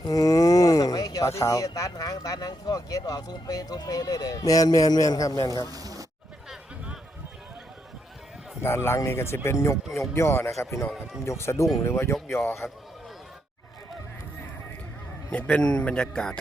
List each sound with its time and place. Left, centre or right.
0.0 s a sound: left
1.3 s speech: left
1.5 s speech: left
5.7 s a sound: right
8.6 s speech: left
12.6 s a man's voice: centre
15.3 s a man's voice: centre